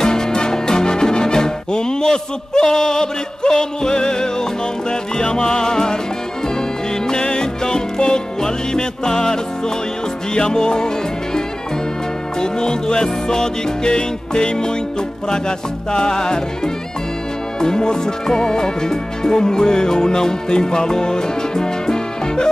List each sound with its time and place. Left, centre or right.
0.0 s music: left
7.1 s music: left
12.4 s music: left